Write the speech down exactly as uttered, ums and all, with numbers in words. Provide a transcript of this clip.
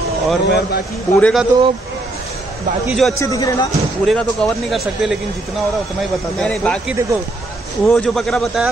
और मैं बाकी पूरे का तो बाकी जो अच्छे दिख रहे ना, पूरे का तो कवर नहीं कर सकते, लेकिन जितना हो रहा है उतना ही बताते हैं। नहीं, बाकी देखो वो जो बकरा बताया।